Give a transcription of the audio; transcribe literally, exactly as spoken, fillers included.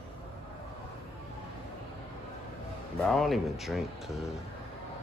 But I don't even drink, cuz.